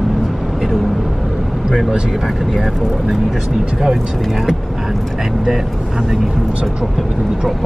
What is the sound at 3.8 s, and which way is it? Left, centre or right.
Speech, centre.